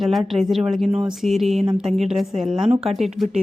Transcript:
ಎಲ್ಲ ಟ್ರೆಜರಿ ಒಳಗಿನ ಸೀರೆ, ನಮ್ಮ ತಂಗಿ ಡ್ರೆಸ್ ಎಲ್ಲನೂ ಕಟ್ಟಿಟ್ಬಿಟ್ಟಿದ್ರು.